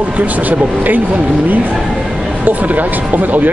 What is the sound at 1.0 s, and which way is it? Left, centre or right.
Speech, right.